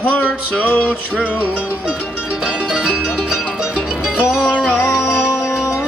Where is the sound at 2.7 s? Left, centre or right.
Centre.